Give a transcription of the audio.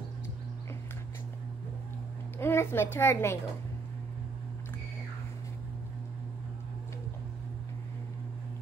That's my third mango.